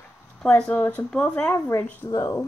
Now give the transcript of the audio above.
Play so it's above average though.